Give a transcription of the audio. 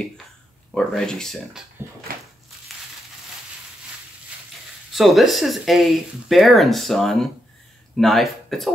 What Reggie sent. So this is a Bear & Son knife. It's a